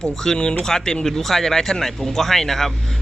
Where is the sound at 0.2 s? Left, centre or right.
Centre.